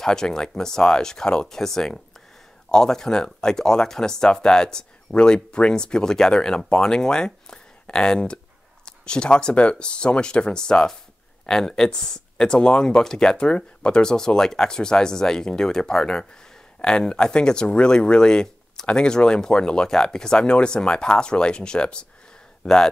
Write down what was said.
Touching, like massage, cuddle, kissing, all that kind of stuff that really brings people together in a bonding way. And she talks about so much different stuff, and it's a long book to get through, but there's also like exercises that you can do with your partner. And I think it's really, really important to look at, because I've noticed in my past relationships that